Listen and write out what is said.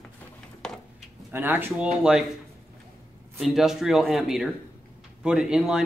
An actual, like, industrial ammeter, put it in line.